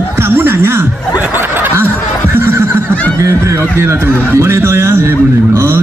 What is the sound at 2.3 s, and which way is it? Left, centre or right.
Neigh, right.